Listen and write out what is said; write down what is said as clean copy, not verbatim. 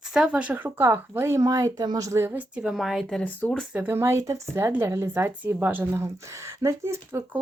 Все в ваших руках. Ви маєте можливості, ви маєте ресурси, ви маєте все для реалізації бажаного. На дні.